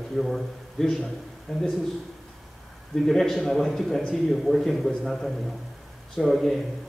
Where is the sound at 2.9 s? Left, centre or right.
Centre.